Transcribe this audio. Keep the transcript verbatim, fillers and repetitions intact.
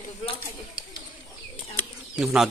Nuhna.